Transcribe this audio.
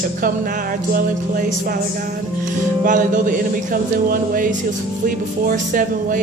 Shall come nigh our dwelling place, Father God. Father, though the enemy comes in one way, he'll flee before seven ways.